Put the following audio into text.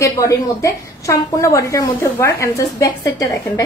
বডির মধ্যে, সম্পূর্ণ বডিটার মধ্যে work. And just back সাইডটা দেখেন।